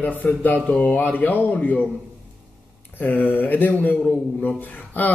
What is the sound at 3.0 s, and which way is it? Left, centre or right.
Speech, left.